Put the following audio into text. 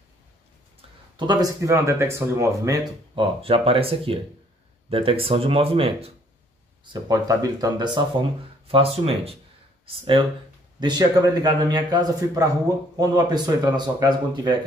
Toda vez que tiver uma detecção de movimento, ó, já aparece aqui, ó, detecção de movimento. Você pode estar habilitando dessa forma facilmente. Eu deixei a câmera ligada na minha casa, fui para a rua. Quando uma pessoa entrar na sua casa, quando tiver